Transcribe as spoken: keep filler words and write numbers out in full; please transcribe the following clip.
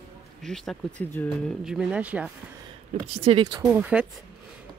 Juste à côté de, du ménage, il y a le petit électro en fait.